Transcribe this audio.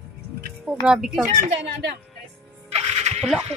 Oh, grabe ka. Wala ko.